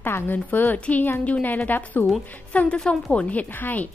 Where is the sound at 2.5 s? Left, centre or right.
Centre; by 3.8 s left.